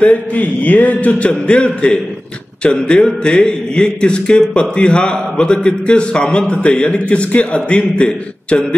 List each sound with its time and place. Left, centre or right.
0.0 s a man's voice: left